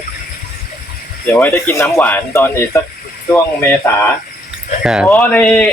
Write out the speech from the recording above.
เดี๋ยวไว้ได้กินน้ำหวานตอนอีกสักช่วงเมษา ครับ อ๋อใน